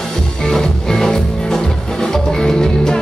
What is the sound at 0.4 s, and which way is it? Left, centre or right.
Music, centre.